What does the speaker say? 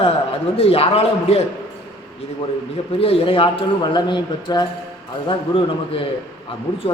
அது வந்து யாராலும் முடியாது. இது ஒரு மிகப்பெரிய இறை ஆற்றலும் வல்லமையும் பெற்ற அதுதான் குரு நமக்கு முடிச்சு.